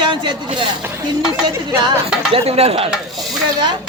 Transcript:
ஏன் சேர்த்துக்கிற? தின்னு சேர்த்துக்கிறா. சேர்த்துக்க முடியாது சார். முடியாதா?